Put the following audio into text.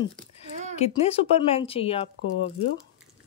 कितने सुपरमैन चाहिए आपको अव्यू?